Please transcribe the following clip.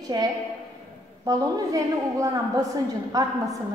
Balonun üzerine uygulanan basıncın artmasını.